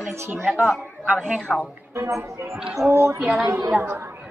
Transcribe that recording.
หนึ่งชิ้นแล้วก็เอาไปให้เขา โอ้สีอะไรดีอ่ะ